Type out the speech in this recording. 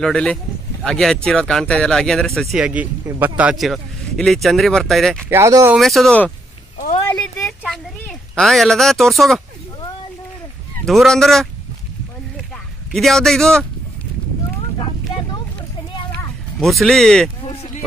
ನೋಡಿಲಿ ಅಗಿ ಹಚ್ಚಿರೋದು ಕಾಣ್ತಾ ಇದೆಯಲ್ಲ, ಅಗಿ ಅಂದ್ರೆ ಸಸಿ ಅಗಿ, ಭತ್ತ ಹಚ್ಚಿರೋದು. ಇಲ್ಲಿ ಚಂದ್ರಿ ಬರ್ತಾ ಇದೆ. ಯಾವ್ದು ಉಮೇಶ್ ಅದು? ಹಾ, ಎಲ್ಲದ ತೋರ್ಸೋಗು. ದೂರ ಅಂದ್ರ ಇದು ಯಾವ್ದ? ಇದು ಬುರ್ಸ್ಲಿ.